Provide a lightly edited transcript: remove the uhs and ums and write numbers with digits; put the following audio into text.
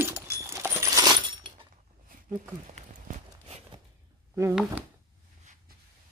Look. No.